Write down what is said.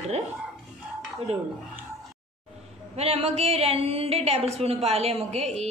ഇടുള്ളൂ. അപ്പോൾ നമുക്ക് 2 table spoon പാല് നമുക്ക് ഈ